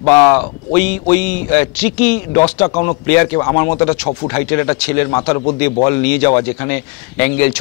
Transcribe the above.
বা ওই ট্রিকি 10টা কোনো প্লেয়ারকে, আমার মতো একটা 6 ফুট হাইটের একটা ছেলের মাথার উপর দিয়ে বল নিয়ে যাওয়া, যেখানে অ্যাঙ্গেল।